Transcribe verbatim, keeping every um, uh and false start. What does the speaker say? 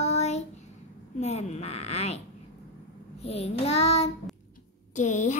Mềm mại hiện lên. Chị.